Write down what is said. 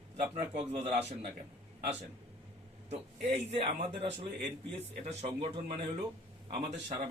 যে আপনারা কক্সবাজার আসেন না কেন, আসেন। তো এই যে আমাদের আসলে এনপিএস এটা সংগঠন মানে হলো আমাদের সারা।